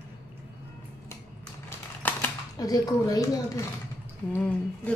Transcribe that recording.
देखो रही यहाँ पे।